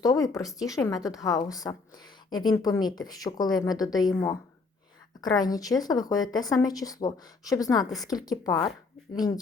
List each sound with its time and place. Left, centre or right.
0.0 s a woman's voice: centre